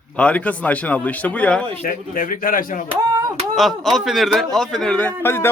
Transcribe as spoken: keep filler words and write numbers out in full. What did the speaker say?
Harikasın Ayşen abla, işte bu ya. Te- tebrikler Ayşen abla. Al, al feneri de, al feneri de. Hadi devam.